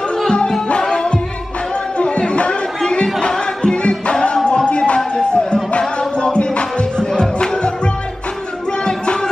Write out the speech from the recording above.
Now walk it by yourself. Now walk it by yourself. To the right, to the right, to the